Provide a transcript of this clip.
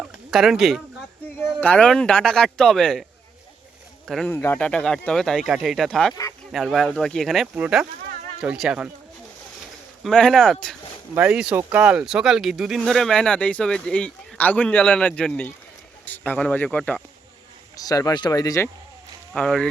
কারণ কি? কারণ ডাঁটা কাটতে হবে, কারণ ডাঁটাটা কাটতে হবে, তাই কাঠেটা থাক। আর বাদ বাকি এখানে পুরোটা চলছে এখন মেহনত ভাই। সকাল সকাল কি দুদিন ধরে মেহনত এইসব এই আগুন জ্বালানোর জন্যেই। এখন বাজে কটা? 5:30 বাজতে যাই। আর।